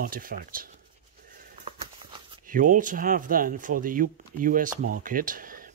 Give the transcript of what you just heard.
Artifakt. You also have then for the US market